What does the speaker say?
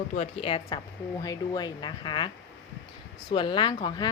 ตัวที่แอดจับคู่ให้ด้วยนะคะ ส่วนล่างของ